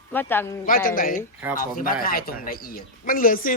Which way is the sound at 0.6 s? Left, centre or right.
Left.